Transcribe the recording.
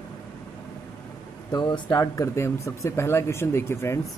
तो स्टार्ट करते हैं हम। सबसे पहला क्वेश्चन देखिए फ्रेंड्स।